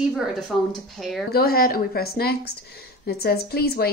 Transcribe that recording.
Or the phone to pair. Go ahead and we press next, and it says please wait.